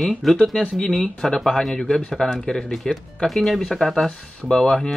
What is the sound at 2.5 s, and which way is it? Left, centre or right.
Speech, centre.